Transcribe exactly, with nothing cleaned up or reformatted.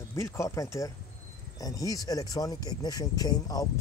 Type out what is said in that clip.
Bill Carpenter and his electronic ignition came out.